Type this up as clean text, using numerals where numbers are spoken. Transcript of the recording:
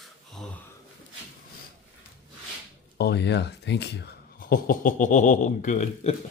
Oh yeah, thank you. Oh, good.